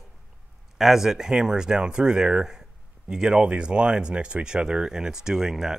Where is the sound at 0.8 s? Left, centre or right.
Centre.